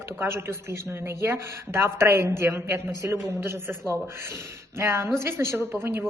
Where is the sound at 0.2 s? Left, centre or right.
Right.